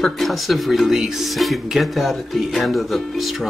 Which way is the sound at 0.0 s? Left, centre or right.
Centre.